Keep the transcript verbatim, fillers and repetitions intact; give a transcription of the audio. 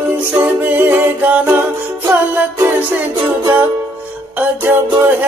से बेगाना, फलक से जुदा, अजब है।